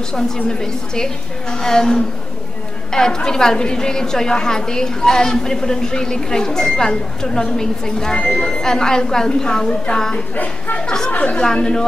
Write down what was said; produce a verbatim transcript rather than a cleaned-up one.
Swansea University. Um, Ed, fi wedi weld, fi wedi really joio heddi. Um, wedi bod yn really great, wel, diwrnod amazing da. Um, ail gweld pawb a just cwrdd lan nhw.